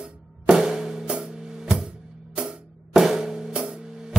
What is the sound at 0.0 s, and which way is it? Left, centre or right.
Music, centre.